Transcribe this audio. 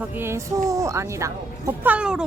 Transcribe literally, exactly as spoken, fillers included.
저기 소 아니다. 버팔로로.